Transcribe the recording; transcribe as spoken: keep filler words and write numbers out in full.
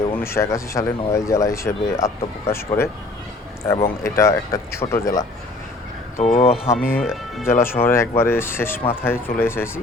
উনিশশো একাশি সালে নড়াইল জেলা হিসেবে আত্মপ্রকাশ করে এবং এটা একটা ছোট জেলা। তো আমি জেলা শহরে একবারে শেষ মাথায় চলে এসেছি।